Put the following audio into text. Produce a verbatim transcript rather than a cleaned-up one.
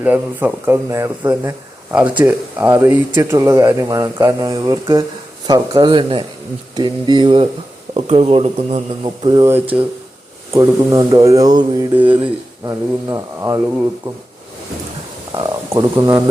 എന്ന് സർക്കാർ നേരത്തെ തന്നെ അറിയിച്ച് അറിയിച്ചിട്ടുള്ള കാര്യമാണ്. കാരണം ഇവർക്ക് സർക്കാർ തന്നെ ഇൻസെൻറ്റീവ് ഒക്കെ കൊടുക്കുന്നുണ്ട്. മുപ്പത് രൂപ വെച്ച് കൊടുക്കുന്നുണ്ട്. ഓരോ വീടുകളിൽ നൽകുന്ന ആളുകൾക്കും കൊടുക്കുന്നുണ്ട്.